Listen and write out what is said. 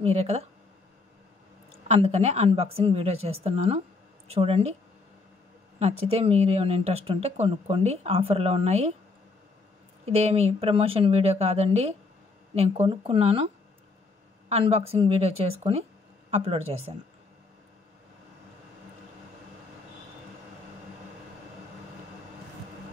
మీరే కదా, అందుకనే అన్బాక్సింగ్ వీడియో చేస్తున్నాను. చూడండి, నచ్చితే మీరు ఏమైనా ఇంట్రెస్ట్ ఉంటే కొనుక్కోండి, ఆఫర్లో ఉన్నాయి. ఇదేమి ప్రమోషన్ వీడియో కాదండి, నేను కొనుక్కున్నాను, అన్బాక్సింగ్ వీడియో చేసుకొని అప్లోడ్ చేశాను.